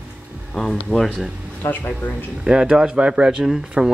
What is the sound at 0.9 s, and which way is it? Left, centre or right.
Speech, right.